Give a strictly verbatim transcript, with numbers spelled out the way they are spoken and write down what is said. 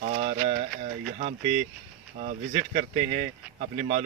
और यहाँ पे विज़िट करते हैं अपने मालों।